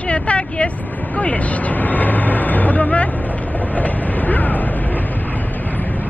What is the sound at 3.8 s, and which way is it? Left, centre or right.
Train, left.